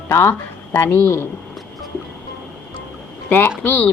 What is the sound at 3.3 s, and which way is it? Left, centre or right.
Speech, left.